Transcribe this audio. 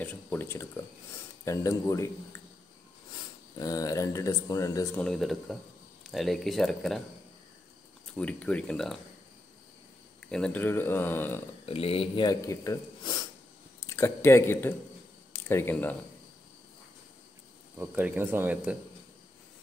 ശേഷം പൊടിച്ചെടുക്കുക. രണ്ടും കൂടി 2 ടീസ്പൂൺ 2 ടീസ്പൂൺ ഇതെടുക്കുക. അതിലേക്ക് ശർക്കര ഉരുക്കി ഒഴിക്കേണ്ടതാണ്. എന്നിട്ടൊരു ലേഹ്യമാക്കിയിട്ട് കട്ടിയാക്കിയിട്ട് കഴിക്കേണ്ടതാണ്. അപ്പോൾ കഴിക്കുന്ന സമയത്ത്.